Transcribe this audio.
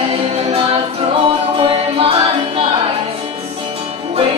And I've thrown away my nights.